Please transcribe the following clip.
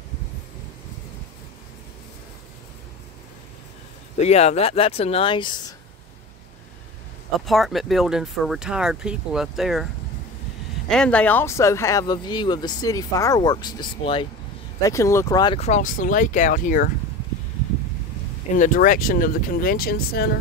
But yeah, that's a nice apartment building for retired people up there. And they also have a view of the city fireworks display. They can look right across the lake out here in the direction of the convention center.